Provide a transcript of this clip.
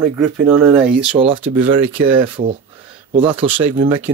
Gripping on an 8, so I'll have to be very careful. Well, that'll save me making